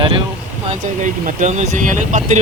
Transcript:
എല്ലാവരും വാങ്ങിച്ചാൽ കഴിക്കും. മറ്റേതെന്ന് വെച്ച് കഴിഞ്ഞാൽ 10.